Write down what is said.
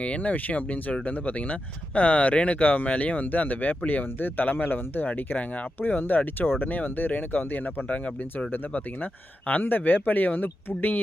என்ன விஷயம் அப்படின்னு சொல்லிட்டு வந்து பார்த்திங்கன்னா, ரேணுகா மேலேயும் வந்து அந்த வேப்பிலையை வந்து தலை மேலே வந்து அடிக்கிறாங்க. அப்படி வந்து அடித்த உடனே வந்து ரேணுகா வந்து என்ன பண்ணுறாங்க அப்படின்னு சொல்லிட்டு வந்து பார்த்திங்கன்னா, அந்த வேப்பிலையை வந்து பிடுங்கி.